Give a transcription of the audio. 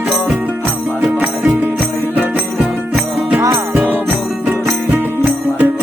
আমার বাড়ি রইল নিমন্ত্রণ। ও বন্ধুরে, আমার।